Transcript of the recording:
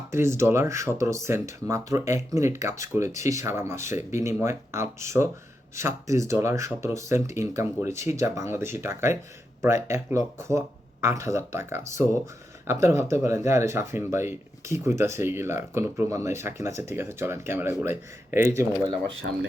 $37.17, মাত্র 1 মিনিট কাজ করেছি সারা মাসে, বিনিময়ে $837.17 ইনকাম করেছি, যা বাংলাদেশি টাকায় প্রায় 1,08,000 টাকা। সো আপনারা ভাবতে পারেন যে আরে শাফিন ভাই কি কইতাছে এইগুলা, কোনো প্রমাণ নাই, সাকিন আছে, ঠিক আছে চলেন ক্যামেরা ঘুরাই। এই যে মোবাইল আমার সামনে।